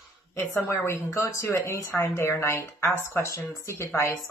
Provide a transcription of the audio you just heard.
It's somewhere where you can go to at any time, day or night, ask questions, seek advice,